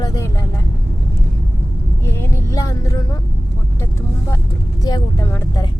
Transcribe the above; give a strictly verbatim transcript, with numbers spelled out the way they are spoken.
ಇಲ್ಲ ಅಲ್ಲ, ಏನಿಲ್ಲ ಅಂದ್ರೂ ಹೊಟ್ಟೆ ತುಂಬ ತೃಪ್ತಿಯಾಗಿ ಊಟ ಮಾಡ್ತಾರೆ.